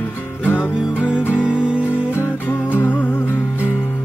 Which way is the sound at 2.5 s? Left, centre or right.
Left.